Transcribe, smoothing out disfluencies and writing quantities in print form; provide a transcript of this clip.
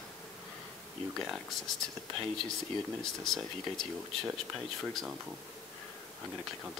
You'll get access to the pages that you administer. So if you go to your church page, for example, I'm going to click on